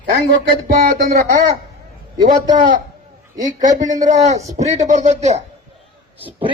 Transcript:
ಹೆಂಗ್ ಹೊಕ್ಕೈತಪ್ಪ ಅಂತಂದ್ರ, ಇವತ್ತ ಈ ಕಬ್ಬಿನಿಂದ್ರ ಸ್ಪ್ರೀಟ್ ಬರ್ತೈತಿ.